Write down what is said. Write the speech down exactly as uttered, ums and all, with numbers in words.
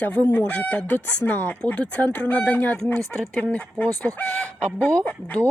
Ви можете до ЦНАПу, до Центру надання адміністративних послуг, або до